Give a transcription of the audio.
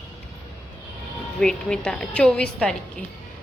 Weight, मी 24 तारीख के।